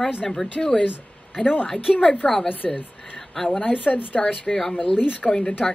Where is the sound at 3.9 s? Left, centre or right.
Left.